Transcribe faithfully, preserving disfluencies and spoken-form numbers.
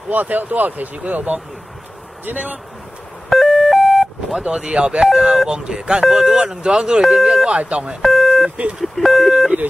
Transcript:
我拄拄好提示几个网去。真的吗？我当时后壁等下有网者，干我拄我两桩厝的经验，我会动的。你就。